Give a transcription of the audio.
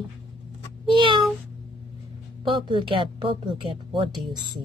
Meow. Purple cat, purple cat, what do you see?